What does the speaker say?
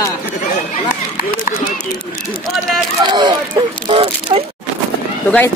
तो गाइस।